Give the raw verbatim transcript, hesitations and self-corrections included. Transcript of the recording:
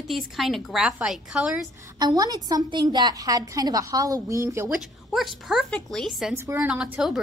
These kind of graphite colors. I wanted something that had kind of a Halloween feel, which works perfectly since we're in October.